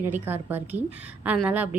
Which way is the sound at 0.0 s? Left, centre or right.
Centre.